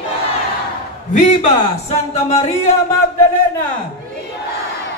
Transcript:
Viva Santa Maria Magdalena!